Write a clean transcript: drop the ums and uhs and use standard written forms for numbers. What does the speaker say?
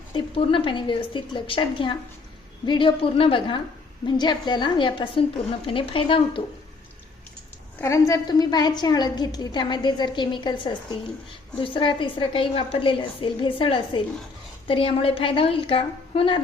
ते पूर्णपणे व्यवस्थित लक्षात घ्या. व्हिडिओ पूर्ण बघा, म्हणजे आपल्याला यापासून पूर्णपणे फायदा होतो. कारण जर तुम्ही बाहेरची हळद घेतली, त्यामध्ये जर केमिकल्स असतील, दुसरा तिसरं काही वापरलेलं असेल, भेसळ असेल, तर यामुळे फायदा होईल का? होणार.